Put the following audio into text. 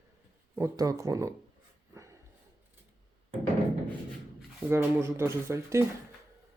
Отак воно. Зараз можу навіть зайти.